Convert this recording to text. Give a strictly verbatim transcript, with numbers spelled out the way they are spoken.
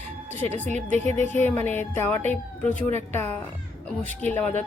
তো সেটা স্লিপ দেখে দেখে মানে দেওয়াটাই প্রচুর একটা মুশকিল আমাদের।